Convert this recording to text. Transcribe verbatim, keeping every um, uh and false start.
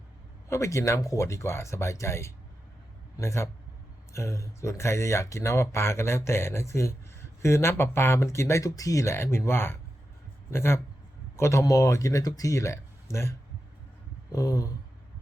ก็ไปกินน้ำขวดดีกว่าสบายใจ นะครับ เออส่วนใครจะอยากกินน้ำประปาก็แล้วแต่นะคือ คือน้ำประปามันกินได้ทุกที่แหละแอดมินว่า นะครับกทมกินได้ทุกที่แหละนะ เออ